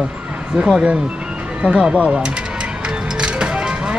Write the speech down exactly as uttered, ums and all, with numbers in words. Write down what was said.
十块给你，看看好不好玩。